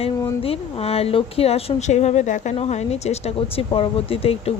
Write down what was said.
মন্দির আর লক্ষ্মীর আসন সেইভাবে দেখানো হয়নি, চেষ্টা করছি পরবর্তীতে একটু।